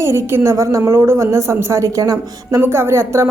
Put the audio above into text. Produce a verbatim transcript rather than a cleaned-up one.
ഇരിക്കുന്നവർ നമ്മളോട് വന്ന് സംസാരിക്കണം. നമുക്ക് അവരെ അത്ര.